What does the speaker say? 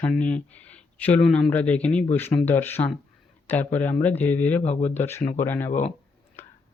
নিয়ে। চলুন আমরা দেখে নিই বৈষ্ণব দর্শন, তারপরে আমরা ধীরে ধীরে ভগবত দর্শন করে নেব।